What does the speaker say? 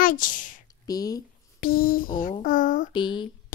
H P P O O T.